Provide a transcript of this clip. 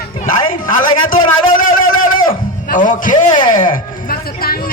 ไหนรายงานตัวหน่อยเร็วเร็วเร็วเร็วเร็วโอเค บักสตัง.